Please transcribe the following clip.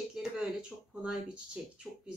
Çiçekleri böyle çok kolay bir çiçek. Çok güzel.